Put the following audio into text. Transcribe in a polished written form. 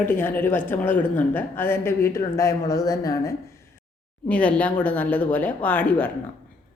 ഞാനൊരു പച്ചമുളക് ഇടുന്നുണ്ട്. അതെന്റെ വീട്ടിലുണ്ടായ മുളക് തന്നെയാണ്. ഇനി ഇതെല്ലാം കൂടെ നല്ലതുപോലെ വാടി വരണം.